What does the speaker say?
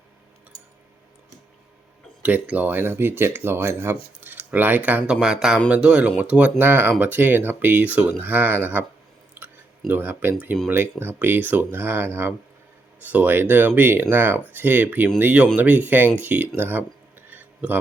700นะพี่700นะครับ รายการต่อมาตามมาด้วยหลวงพ่อทวดหน้าอัมบาเช่นะครับปี05นะครับ ดูครับเป็นพิมพ์เล็กนะครับปี05นะครับ สวยเดิมพี่หน้าเช่พิมพ์นิยมนะพี่แข้งขีดนะครับ ดูครับ